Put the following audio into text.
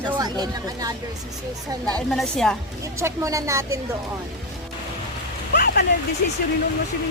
Gawa yan ng another si Susan. Lain man na siya. I-check muna natin doon. Pa man na desisyon ni mo si.